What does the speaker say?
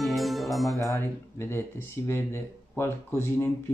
Magari, vedete, si vede qualcosina in più.